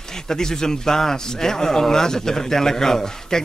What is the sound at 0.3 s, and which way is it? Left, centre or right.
Speech, centre.